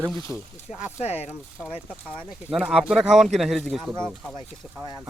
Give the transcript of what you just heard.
এরকম কিছু? কিছু আছে এরকম, সবাই তো খাওয়ায় না কিছু। না না, আপনারা খাওয়ান কিনা সেটা জিজ্ঞেস করবো। আমরাও খাওয়াই, কিছু খাওয়াই।